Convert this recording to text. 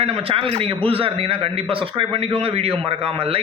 நம்ம சேனலுக்கு நீங்கள் புதுசாக இருந்தீங்கன்னா கண்டிப்பாக சப்ஸ்கிரைப் பண்ணிக்கோங்க. வீடியோ மறக்காமல் லைக்.